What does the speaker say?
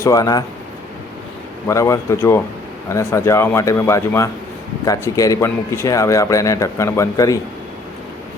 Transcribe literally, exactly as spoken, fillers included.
આના, બરાબર? તો જો, અને સજાવવા માટે મેં બાજુમાં કાચી કેરી પણ મૂકી છે. હવે આપણે એને ઢક્કણ બંધ કરી.